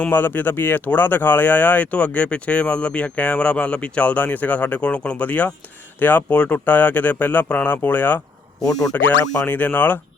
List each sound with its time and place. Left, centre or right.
0.0 s speech: left
8.6 s speech: centre
9.5 s speech: left